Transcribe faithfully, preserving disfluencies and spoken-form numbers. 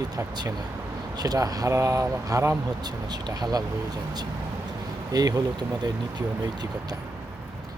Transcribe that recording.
থাকছে না, সেটা হারা হারাম হচ্ছে না, সেটা হালাল হয়ে যাচ্ছে। এই হলো তোমাদের নীতি ও নৈতিকতা।